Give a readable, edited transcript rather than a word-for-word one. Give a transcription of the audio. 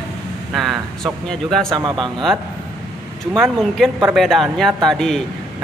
Nah, soknya juga sama banget. Cuman mungkin perbedaannya tadi.